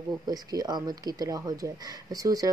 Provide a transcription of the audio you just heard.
वो इसकी आमद की तरह हो जाए। रसूल।